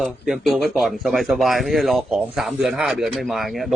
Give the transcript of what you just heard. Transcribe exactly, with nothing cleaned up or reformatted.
เตรียมตัวไว้ก่อนสบายๆไม่ใช่รอของสามเดือนห้าเดือนไม่มาเงี้ย